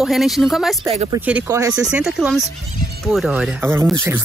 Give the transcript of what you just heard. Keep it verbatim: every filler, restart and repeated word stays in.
Correndo a gente nunca mais pega, porque ele corre a sessenta quilômetros por hora. Agora, como